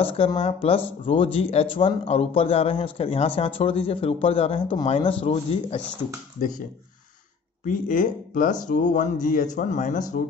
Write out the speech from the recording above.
करना है, प्लस रो जी H1 और ऊपर जा रहे हैं उसके यहाँ से यहाँ छोड़ दीजिए, फिर ऊपर जा रहे हैं तो minus rho g H2। देखिए PA plus rho 1 g H1 minus rho।